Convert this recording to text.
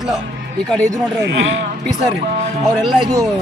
ಈ ಕಡೆ ಇದು ನೋಡ್ರಿ, ಅವರು ಪೀಸರ್ ರೀ ಅವರೆಲ್ಲ ಇದು.